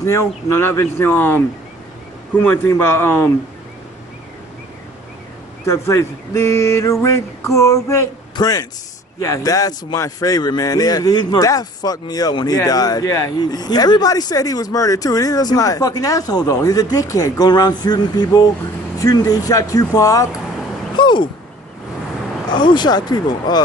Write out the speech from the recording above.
Neil? No, not Vince Neil. Who am I thinking about? That plays Little Red Corvette. Prince. Yeah, that's my favorite, man. That fucked me up when he died. Yeah, everybody said he was murdered too. He was a fucking asshole though. He's a dickhead going around shooting people. Shooting. He shot Tupac. Who? Who shot people?